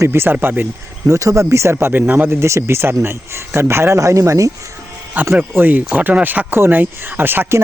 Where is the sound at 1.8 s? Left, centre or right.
Right.